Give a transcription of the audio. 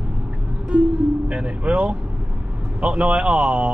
And it will. Oh no,